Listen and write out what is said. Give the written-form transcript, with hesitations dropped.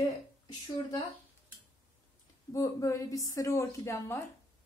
Şurada bu böyle bir sarı orkidem var.